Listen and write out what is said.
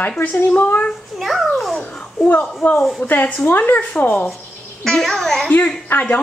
Diapers anymore? No. Well, that's wonderful. I know that. I don't.